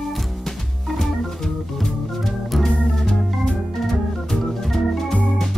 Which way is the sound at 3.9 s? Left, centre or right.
Centre.